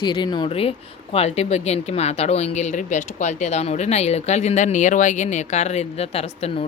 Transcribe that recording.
ಸೀರೆ ನೋಡ್ರಿ, ಕ್ವಾಲಿಟಿ ಬಗ್ಗೆ ಏನಕ್ಕೆ ಮಾತಾಡುವಂಗಿಲ್ಲ ರೀ, ಬೆಸ್ಟ್ ಕ್ವಾಲಿಟಿ ಅದಾವ ನೋಡ್ರಿ. ನಾ ಇಳಕಲ್ದಿಂದ ನೇರವಾಗಿ ನೇಕಾರರಿಂದ ತರಿಸ್ತೇನೆ ನೋಡ್ರಿ.